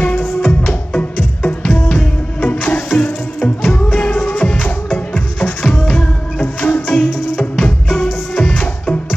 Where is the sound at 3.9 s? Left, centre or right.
Left.